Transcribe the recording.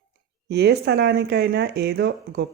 ఏ స్థలానికైనా ఏదో గొప్ప.